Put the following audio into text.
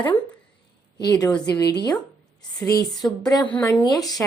ఈరోజు వీడియో శ్రీ సుబ్రహ్మణ్య.